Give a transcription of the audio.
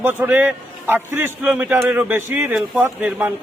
বছরে 38 কিলোমিটারেরও বেশি রেলপথ নির্মাণ।